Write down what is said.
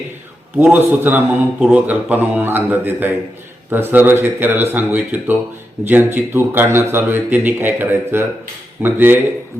पूर्वसूचना म्हणून, पूर्वकल्पना म्हणून अंदाज देत आहे. तर सर्व शेतकऱ्याला सांगू इच्छितो, ज्यांची तूर काढणं चालू आहे त्यांनी काय करायचं म्हणजे.